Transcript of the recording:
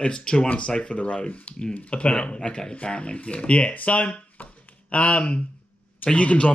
It's too unsafe for the road. Apparently. Yeah, okay, apparently, yeah. Yeah, so... So you can drive.